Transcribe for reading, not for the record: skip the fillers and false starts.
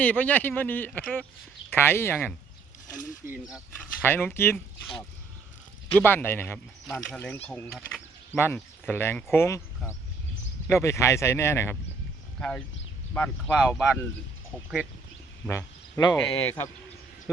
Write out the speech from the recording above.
นี่พ่อใหญ่มานี่ขายอหยังกัน ขนมจีนครับ ขายขนมจีน ครับ อยู่บ้านไหนนะครับ บ้านแสลงคงครับ บ้านแสลงโค้ง ครับ แล้วไปขายใส่แน่นะครับ ขายบ้านข้าวบ้านโคกเพชร เหรอแล้ว แกครับ